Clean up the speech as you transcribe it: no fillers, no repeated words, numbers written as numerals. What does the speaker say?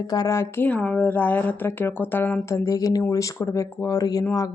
ಆಕಿ ರಾಯರ ಹತ್ರ ಕೇಳ್ಕೊತಾಳೆ, ನಮ್ಮ ತಂದೆಗೆ ನೀವು ಉಳಿಸ್ಕೊಡ್ಬೇಕು, ಅವ್ರಿಗೇನೂ.